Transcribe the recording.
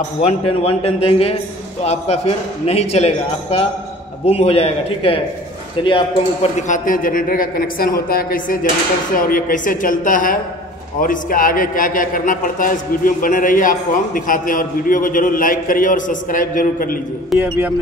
आप 110 110 देंगे तो आपका फिर नहीं चलेगा, आपका बूम हो जाएगा, ठीक है। चलिए आपको हम ऊपर दिखाते हैं जनरेटर का कनेक्शन होता है कैसे जनरेटर से और ये कैसे चलता है और इसके आगे क्या क्या करना पड़ता है। इस वीडियो में बने रहिए, आपको हम दिखाते हैं। और वीडियो को ज़रूर लाइक करिए और सब्सक्राइब जरूर कर लीजिए। ये अभी हमने।